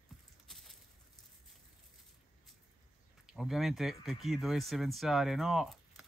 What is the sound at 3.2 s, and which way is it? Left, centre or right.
Speech, centre.